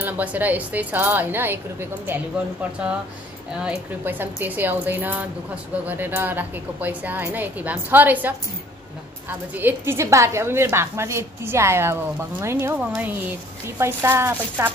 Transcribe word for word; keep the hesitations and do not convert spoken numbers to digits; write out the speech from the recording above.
बसेर यस्तै छ होइन, एक रुपियाँको पनि भ्यालु गर्नुपर्छ, एक रुपियाँ पैसा पनि त्यसै आउँदैन, दुःख सुख गरेर राखेको पैसा होइन, यति भए पनि छ रहेछ। ल अब चाहिँ यति चाहिँ बाट्यो, अब मेरो भागमा चाहिँ यति चाहिँ आयो। अब भङ्गै नि हो भङ्गै, यति पैसा पैसा।